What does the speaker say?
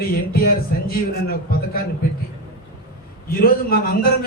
ఎన్టీఆర్ సంజీవని అనే ఒక పథకాన్ని పెట్టి ఈరోజు మనందరం.